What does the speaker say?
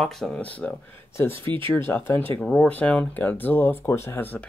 Box on this though. It says features authentic roar sound, Godzilla. Of course, it has the